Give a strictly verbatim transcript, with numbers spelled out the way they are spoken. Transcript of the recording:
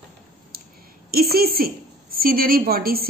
इसी से, ciliary body से।